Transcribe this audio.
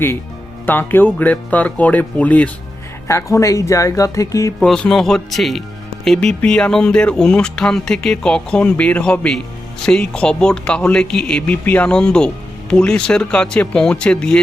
তাকেও গ্রেপ্তার করে পুলিশ। এখন এই জায়গা থেকেই প্রশ্ন হচ্ছে, এবিপি আনন্দের অনুষ্ঠান থেকে কখন বের হবে সেই খবর তাহলে কি এবিপি আনন্দ পুলিশের কাছে পৌঁছে দিয়ে?